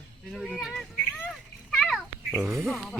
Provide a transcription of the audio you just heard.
ও।